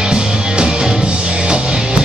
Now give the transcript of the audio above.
(no speech)